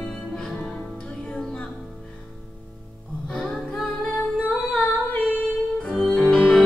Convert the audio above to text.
あっという間、お別れの合図。